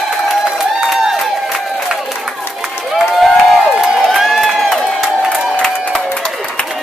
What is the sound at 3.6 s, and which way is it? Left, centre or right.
Crowd, centre.